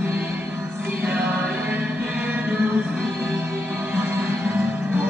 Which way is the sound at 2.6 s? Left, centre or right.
Right.